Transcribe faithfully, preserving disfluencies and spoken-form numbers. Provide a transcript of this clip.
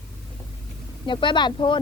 อยากไปบ้านโพน.